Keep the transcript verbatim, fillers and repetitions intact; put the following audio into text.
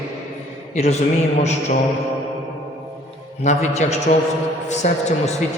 І розуміємо, що навіть якщо все в цьому світі